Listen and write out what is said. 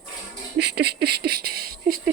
Düş, düş, düş, düş, düş, düş.